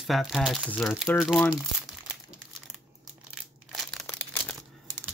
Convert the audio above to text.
Fat Packs. This is our third one.